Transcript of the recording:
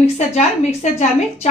Mixer jar में।